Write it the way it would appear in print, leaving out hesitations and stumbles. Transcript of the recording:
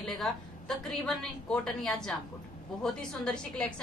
मिलेगा, तकरीबन कॉटन या जाम कॉटन। बहुत ही सुंदर सी कलेक्शन।